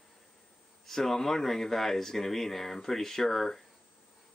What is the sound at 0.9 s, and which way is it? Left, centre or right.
Speech, centre.